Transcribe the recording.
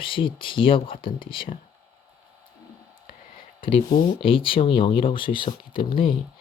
D하고 같다는 뜻이야. 그리고 H0이 0이라고 써 있었기 때문에.